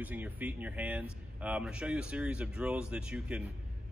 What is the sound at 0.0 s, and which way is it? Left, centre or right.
Speech, centre.